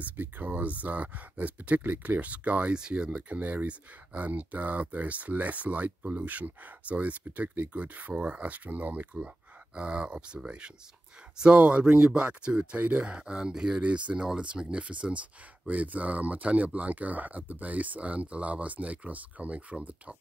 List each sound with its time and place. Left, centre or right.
0.0 s speech: right
9.8 s speech: right
12.7 s speech: right; by 13.7 s centre
13.7 s speech: right